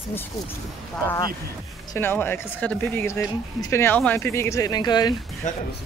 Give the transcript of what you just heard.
Ziemlich gut. Ich bin ja auch, Chris ist gerade im Pipi getreten. Ich bin ja auch mal im Pipi getreten in Köln.